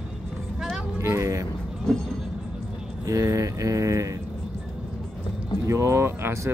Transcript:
Yo hace